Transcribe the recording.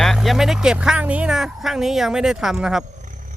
ยังไม่ได้เก็บข้างนี้นะ ข้างนี้ยังไม่ได้ทำนะครับ